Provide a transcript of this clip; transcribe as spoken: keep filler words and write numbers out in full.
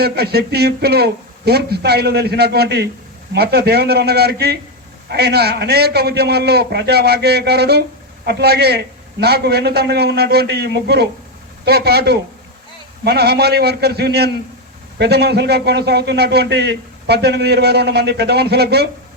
యొక్క శక్తియుక్తులు పూర్తి స్థాయిలో తెలిసినటువంటి మచ్చ దేవేంద్ర అన్న గారికి, ఆయన అనేక ఉద్యమాల్లో ప్రజా వాగ్గేయకారుడు, అట్లాగే నాకు వెన్నుదన్నుగా ఉన్నటువంటి ఈ ముగ్గురుతో పాటు మన హమాలీ వర్కర్స్ యూనియన్ పెద్ద మనుషులుగా కొనసాగుతున్నటువంటి పద్దెనిమిది ఇరవై రెండు మంది పెద్ద మనుషులకు.